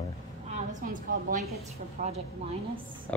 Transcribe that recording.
This one's called Blankets for Project Linus.